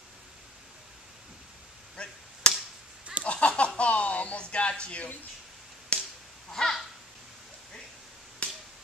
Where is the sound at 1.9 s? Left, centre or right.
Left.